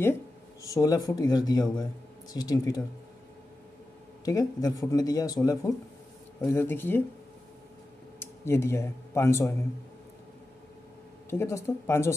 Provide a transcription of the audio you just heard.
ये 16 फुट इधर दिया हुआ है, 16 फीटर, ठीक है। इधर फुट में दिया है 16 फुट, और इधर देखिए ये दिया है 500 mm, ठीक है दोस्तों, 500।